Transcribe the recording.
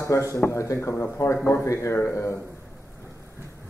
Question, I think, coming up. Pádraig Murphy here.